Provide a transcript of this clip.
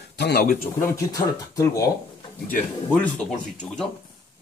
딱 나오겠죠. 그러면 기타를 딱 들고 이제 멀리서도 볼 수 있죠. 그죠?